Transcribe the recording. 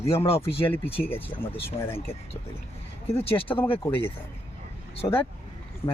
যদিও আমরা অফিসিয়ালি পিছিয়ে গেছি আমাদের সময় র্যাঙ্কের থেকে, কিন্তু চেষ্টা তোমাকে করে যেতে হবে, সো that.